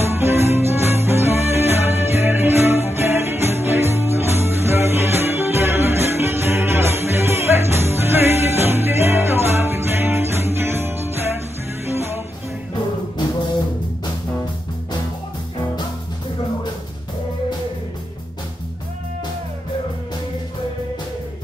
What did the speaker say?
(no speech)